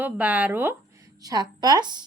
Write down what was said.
12 7 5।